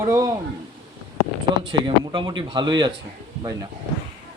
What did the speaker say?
চলছে, মোটামুটি ভালোই আছে ভাইনা।